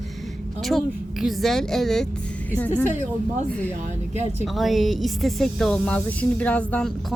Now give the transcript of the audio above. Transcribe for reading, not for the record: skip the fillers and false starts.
Çok güzel, evet. İstese olmazdı yani gerçekten. Ay, istesek de olmazdı. Şimdi birazdan.